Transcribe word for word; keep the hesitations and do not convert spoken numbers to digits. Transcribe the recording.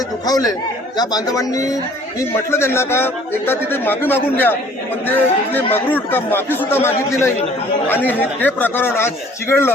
दुखावले. त्या बांधवांनी मी म्हटलं त्यांना का एकदा तिथे माफी मागून घ्या, पण ते इथले मगरूट का माफीसुद्धा मागितली नाही आणि हे हे प्रकरण आज चिघळलं.